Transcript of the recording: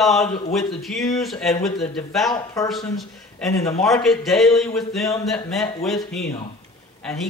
With the Jews and with the devout persons, and in the market daily with them that met with him. And he